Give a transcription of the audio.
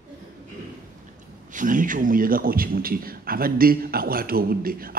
Funayo kyomuyegako kimu nti abadde akwata obudde.